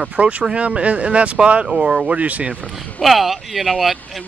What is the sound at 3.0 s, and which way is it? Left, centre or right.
Speech, centre.